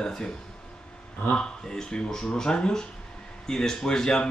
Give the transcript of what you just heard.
Federación. Ah. Y ahí estuvimos unos años y después ya.